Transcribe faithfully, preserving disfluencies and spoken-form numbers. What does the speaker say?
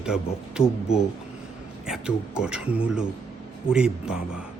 বক্তব্য এত গঠনমূলক, ওরে বাবা।